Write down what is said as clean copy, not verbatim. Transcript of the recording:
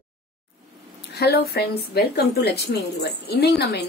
Hello friends, welcome to Lakshmi Ari Work. இன்னைக்கு நம்ம என்ன